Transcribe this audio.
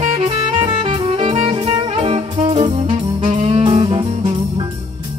(no speech)